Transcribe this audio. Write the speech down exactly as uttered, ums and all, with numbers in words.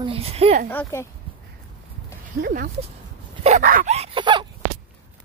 Okay. Your mouth is.